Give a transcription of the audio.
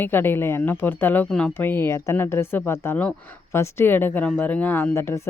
கடையில் என்னை பொறுத்தளவுக்கு நான் போய் எத்தனை ட்ரெஸ்ஸு பார்த்தாலும் ஃபஸ்ட்டு எடுக்கிறேன் பாருங்க, அந்த ட்ரெஸ்ஸு.